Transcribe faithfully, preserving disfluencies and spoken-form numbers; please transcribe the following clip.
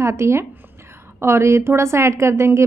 खाती है। और ये थोड़ा सा ऐड कर देंगे।